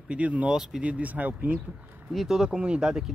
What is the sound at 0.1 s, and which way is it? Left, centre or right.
Speech, right.